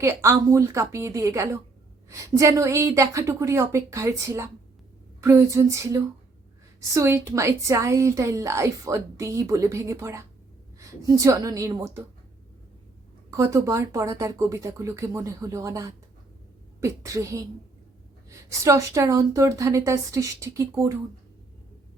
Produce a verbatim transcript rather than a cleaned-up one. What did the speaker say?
আমূল কাঁপিয়ে দিয়ে গেল, যেন এই দেখাটুকুরই অপেক্ষায় ছিলাম। প্রয়োজন ছিল "Sweet my child, I lie for thee" বলে ভেঙে পড়া জননীর মতো। কতবার পড়া তার কবিতাগুলোকে মনে হলো অনাথ, পিতৃহীন। স্রষ্টার অন্তর্ধানে তার সৃষ্টি কি করুণ।